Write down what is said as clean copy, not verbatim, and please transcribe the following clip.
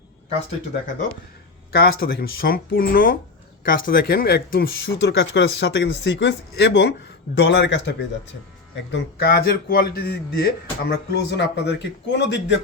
কাজটা একটু দেখা দাও। কাজটা দেখেন, সম্পূর্ণ কাজটা দেখেন, একদম সুতোর কাজ করার সাথে কিন্তু সিকোয়েন্স এবং ডলারের কাজটা পেয়ে যাচ্ছেন। একদম কাজের কোয়ালিটি দিক দিয়ে আমরা ক্লোজ আপনাদেরকে কোনো দিক দিয়ে।